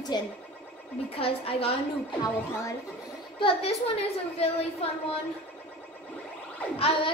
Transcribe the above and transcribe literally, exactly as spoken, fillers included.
Because I got a new power pellet. But this one is a really fun one. I like.